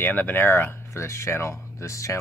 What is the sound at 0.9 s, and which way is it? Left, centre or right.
Speech, left.